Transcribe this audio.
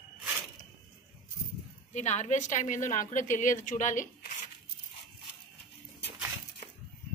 దీని harvest time ఏందో నాకు కూడా తెలియదు, చూడాలి.